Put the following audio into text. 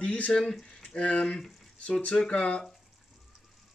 Diesen so circa.